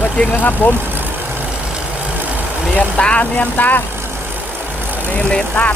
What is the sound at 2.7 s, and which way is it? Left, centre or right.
Speech, centre.